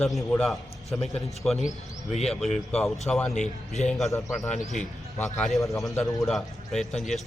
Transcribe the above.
అందరినీ కూడా సమీకరించుకొని ఈ యొక్క ఉత్సవాన్ని విజయంగా జరపడానికి మా కార్యవర్గం అందరూ కూడా ప్రయత్నం చేస్తారు.